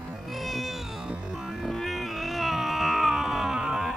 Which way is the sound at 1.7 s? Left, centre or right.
Centre.